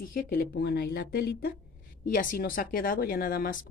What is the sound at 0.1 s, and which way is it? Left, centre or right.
A woman's voice, left.